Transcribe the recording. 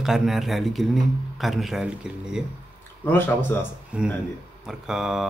Qaarna aan raali gelinayn, qaarna raali gelinaya. Noloshaaba sidaas. Aad iyo Marka.